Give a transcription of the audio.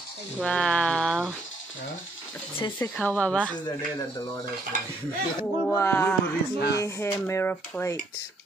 Wow. अच्छे से खाओ बाबा। This is the day that the Lord has made. वाह, ये है मेरा plate.